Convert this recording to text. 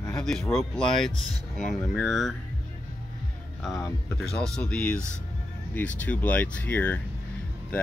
I have these rope lights along the mirror, but there's also these tube lights here.